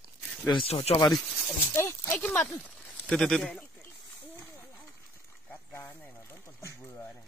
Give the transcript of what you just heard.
Được, cho vào đi. Ê, cái mặt. Từ từ từ. Cắt ra này mà vẫn còn vừa này.